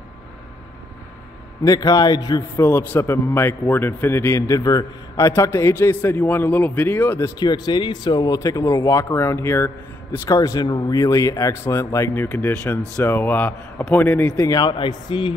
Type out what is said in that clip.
Nick, hi, Drew Phillips up at Mike Ward Infiniti in Denver. I talked to AJ, said you want a little video of this QX80, so we'll take a little walk around here. This car is in really excellent, like new condition, so I'll point anything out I see.